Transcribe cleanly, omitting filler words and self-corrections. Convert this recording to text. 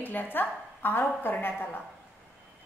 विकल्याचा आरोप करण्यात आला.